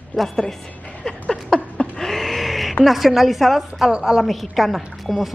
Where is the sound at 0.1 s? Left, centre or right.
Centre.